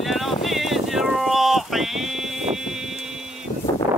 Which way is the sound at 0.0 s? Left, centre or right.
Centre.